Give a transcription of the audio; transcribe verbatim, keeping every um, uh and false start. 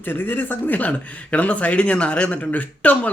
ചെറിയ ചെറിയ സംഗതികളാണ്. കിണറിന്റെ സൈഡിൽ ഞാൻ നാരകം നട്ടിട്ടുണ്ട്, ഇഷ്ടം പോലെ.